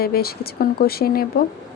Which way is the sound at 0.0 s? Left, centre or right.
Left.